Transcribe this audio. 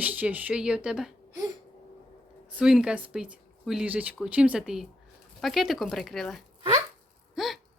Ще що є у тебе? Свинка спить у ліжечку. Чим це ти її? Пакетиком прикрила?